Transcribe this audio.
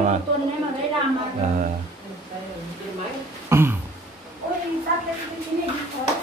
Tuần em ở đây làm mà. Ôi, tắt lên cái này.